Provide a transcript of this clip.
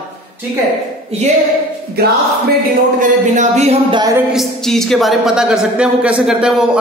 ठीक है, ये ग्राफ में डिनोट करे बिना भी हम डायरेक्ट इस चीज के बारे में पता कर सकते हैं। वो कैसे करते हैं वो